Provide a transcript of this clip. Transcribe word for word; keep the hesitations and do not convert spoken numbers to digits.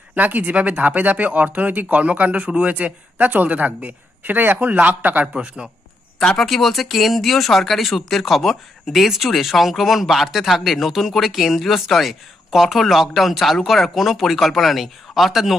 নাকি যেভাবে ধাপে ধাপে অর্থনৈতিক কর্মকাণ্ড শুরু হয়েছে তা চলতে থাকবে, সেটাই এখন লাখ টাকার প্রশ্ন। তারপর কি বলছে, কেন্দ্রীয় সরকারি সূত্রের খবর, দেশ জুড়ে সংক্রমণ বাড়তে থাকলে নতুন করে কেন্দ্রীয় স্তরে কঠোর লকডাউন চালু করার কোনো পরিকল্পনা নেই। অর্থাৎ।